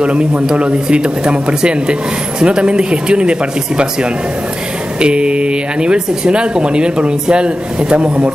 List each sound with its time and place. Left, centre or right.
0.0 s speech: right